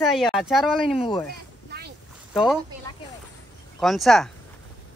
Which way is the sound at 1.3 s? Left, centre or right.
Right.